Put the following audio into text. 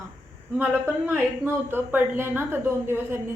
मला पण माहीत नव्हतं, पडले ना तर 2 दिवस यांनी.